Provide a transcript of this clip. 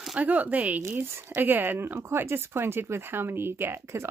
I got these. Again, I'm quite disappointed with how many you get because